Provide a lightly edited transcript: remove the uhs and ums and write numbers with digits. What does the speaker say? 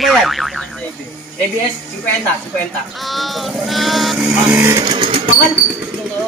Ba yan? ABS, 50, 50. Oh, no! Mahal.